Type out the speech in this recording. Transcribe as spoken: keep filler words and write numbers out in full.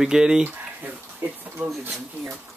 Spaghetti. It's floated in here.